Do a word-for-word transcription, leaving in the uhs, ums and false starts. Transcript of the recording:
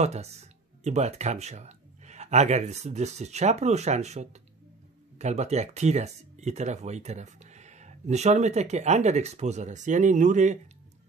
است، این باید کم شود. اگر دست چپ روشن شد، که البته یک تیر است این طرف و این طرف، نشان می‌ده که under exposure است، یعنی نور.